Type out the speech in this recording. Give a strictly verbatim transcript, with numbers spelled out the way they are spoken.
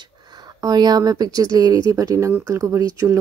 और यहाँ मैं पिक्चर्स ले रही थी, but in uncle को बड़ी चुल।